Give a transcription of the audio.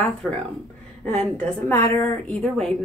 Bathroom. And it doesn't matter either way.